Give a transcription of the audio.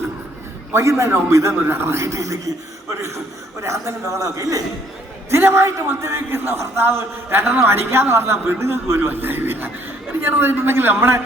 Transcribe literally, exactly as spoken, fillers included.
വൈകുന്നേരം ആകുമ്പോൾ ഇതൊന്നും രണ്ടെണ്ണം കിട്ടിയില്ലെങ്കിൽ ഒരു ഒരു ആന്തലും ബഹളമൊക്കെ ഇല്ലേ? സ്ഥിരമായിട്ട് മദ്യപിക്കുന്ന ഭർത്താവ് രണ്ടെണ്ണം അടിക്കാന്ന് പറഞ്ഞാൽ പെണ്ണുങ്ങൾക്ക് ഒരു വല്ലായ്മ. എനിക്കറിഞ്ഞിട്ടുണ്ടെങ്കിൽ നമ്മുടെ.